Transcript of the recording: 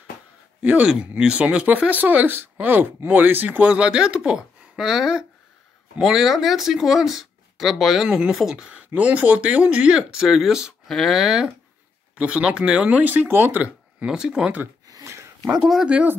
E são meus professores. Eu morei 5 anos lá dentro, pô. É. Morei lá dentro 5 anos. Trabalhando, não faltei um dia de serviço. É. Profissional que nem eu não se encontra. Não se encontra. Mas glória a Deus.